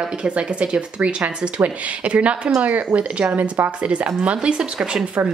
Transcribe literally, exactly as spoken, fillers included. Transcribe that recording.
Because like I said, you have three chances to win. If you're not familiar with Gentleman's Box, it is a monthly subscription for men.